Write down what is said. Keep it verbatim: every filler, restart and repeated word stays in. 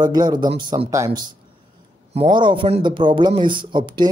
Irregular rhythms sometimes. More often, the problem is obtaining.